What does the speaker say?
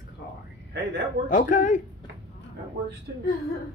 Car. Hey, that works. Okay. Too. That works too.